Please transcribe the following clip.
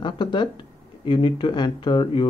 After that, you need to enter your